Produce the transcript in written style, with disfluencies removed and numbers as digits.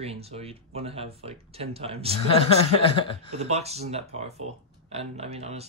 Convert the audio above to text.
So you'd want to have like 10 times. But the box isn't that powerful. And I mean, honestly,